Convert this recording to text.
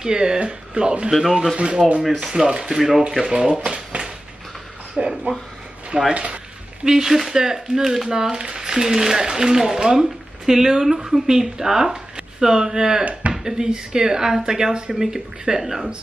Blad. Det är någon som inte av min sladd till min åkapparat. Selma. Nej. Vi köpte nudlar till imorgon. Till lunch och middag. För vi ska ju äta ganska mycket på kvällen.